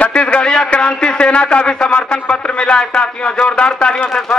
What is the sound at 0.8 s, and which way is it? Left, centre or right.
A man's voice, left.